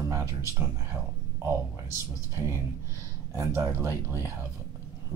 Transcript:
Matter is going to help always with pain, and I lately have.